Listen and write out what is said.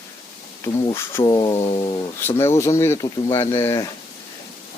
Тому що, самі розумієте, тут у мене.